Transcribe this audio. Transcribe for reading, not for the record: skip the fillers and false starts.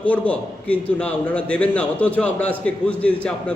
করব, কিন্তু না, ওনারা দেবেন না। অথচ আমরা আজকে খোঁজ নিয়েছি আপনার।